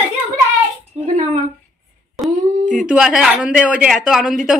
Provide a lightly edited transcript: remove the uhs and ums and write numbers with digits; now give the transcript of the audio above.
তিতু আসার আনন্দে ও যে এত আনন্দিত।